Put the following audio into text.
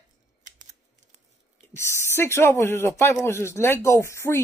Six officers or five officers let go free.